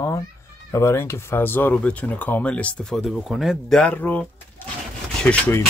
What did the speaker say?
و برای اینکه فضا رو بتونه کامل استفاده بکنه در رو کشویی.